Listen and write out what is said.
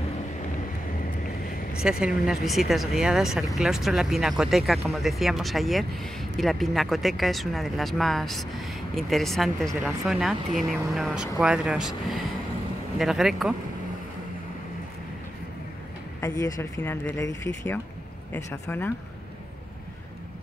Se hacen unas visitas guiadas al claustro, la Pinacoteca, como decíamos ayer, y la Pinacoteca es una de las más interesantes de la zona. Tiene unos cuadros del Greco. Allí es el final del edificio, esa zona.